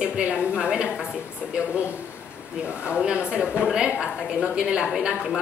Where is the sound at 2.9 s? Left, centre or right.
Right.